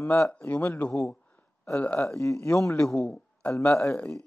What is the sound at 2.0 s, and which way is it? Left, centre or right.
Speech, left.